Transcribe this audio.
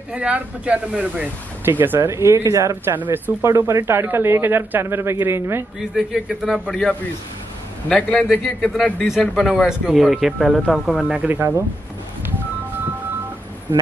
1095 रुपए। ठीक है sir, 1095 super duper hit article 1095 रुपए की रेंज में। पीस देखिए कितना बढ़िया पीस, नेकलाइन देखिए कितना डिसेंट बना हुआ है इसके ऊपर। ये देखिए, पहले तो आपको मैं नेक दिखा दूं।